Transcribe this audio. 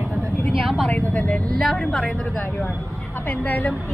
ഇത് ഞാൻ പറയുന്നതല്ല, എല്ലാവരും പറയുന്നൊരു കാര്യമാണ്. അപ്പം എന്തായാലും.